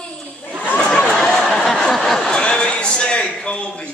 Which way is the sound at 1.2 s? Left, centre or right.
Centre.